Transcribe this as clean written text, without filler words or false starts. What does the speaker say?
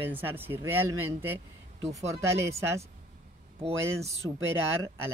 Pensar si realmente tus fortalezas pueden superar a